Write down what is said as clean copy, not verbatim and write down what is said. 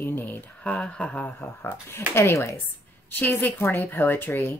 You need. Ha, ha, ha, ha, ha. Anyways, cheesy, corny poetry.